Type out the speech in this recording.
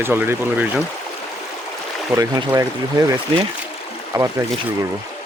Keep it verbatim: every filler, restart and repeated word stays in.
Already পনেরো বিশ জন। পরে এখানে সবাই একত্রিত হয়ে রেস্ট নিয়ে আবার ট্রেকিং শুরু করবো।